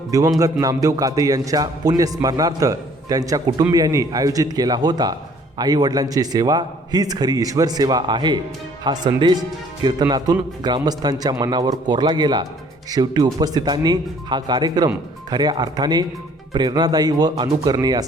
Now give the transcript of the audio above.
दिवंगत नामदेव काते यांच्या पुण्यस्मरणार्थ त्यांच्या कुटुंबियांनी आयोजित केला होता. आई वडिलांची सेवा हीच खरी ईश्वर सेवा आहे, हा संदेश कीर्तनातून ग्रामस्थांच्या मनावर कोरला गेला. शेवटी उपस्थितांनी हा कार्यक्रम खऱ्या अर्थाने प्रेरणादायी व अनुकरणीय.